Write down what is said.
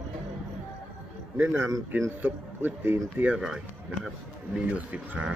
แนะนำกินซุปพืชจีนที่อร่อยนะครับ มีอยู่10ขา